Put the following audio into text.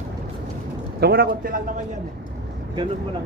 Ito muna, konti lang naman yan eh. Ganun mo lang.